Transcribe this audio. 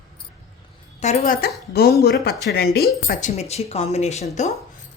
తరువాత గోంగూర పచ్చడి అండి, పచ్చిమిర్చి కాంబినేషన్తో.